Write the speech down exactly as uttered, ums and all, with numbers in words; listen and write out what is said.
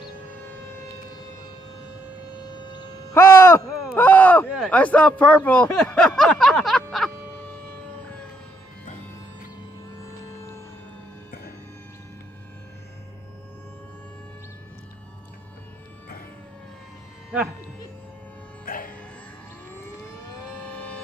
Oh! Oh! Oh! I saw purple.